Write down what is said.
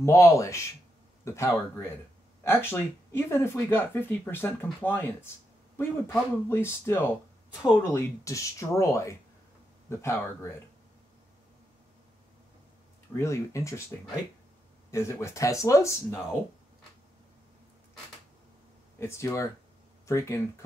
Demolish the power grid. Actually, even if we got 50% compliance, we would probably still totally destroy the power grid. Really interesting, right? Is it with Teslas? No. It's your freaking